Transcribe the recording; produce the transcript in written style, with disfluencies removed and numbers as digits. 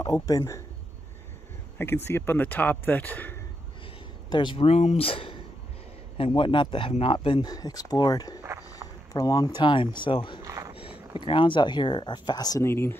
Open. I can see up on the top that there's rooms and whatnot that have not been explored for a long time. So the grounds out here are fascinating.